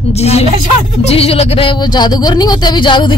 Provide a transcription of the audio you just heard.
जीजू लग रहे हैं वो जादूगर नहीं होते, अभी जादू।